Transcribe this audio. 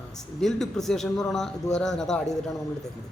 നിൽ ഡിപ്രിസിയേഷൻ എന്ന് പറയുന്ന ഇതുവരെ അതിനകത്ത് ആഡ് ചെയ്തിട്ടാണ് നമ്മൾ എടുത്തേക്കുന്നത്.